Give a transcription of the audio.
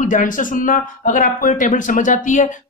ध्यान से सुनना, अगर आपको ये टेबल समझ आती है।